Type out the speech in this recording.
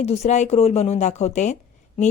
दुसरा एक रोल बनवून दाखवते. मी.